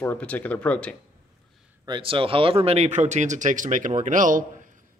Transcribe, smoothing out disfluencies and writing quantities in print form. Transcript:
For a particular protein, right? So however many proteins it takes to make an organelle,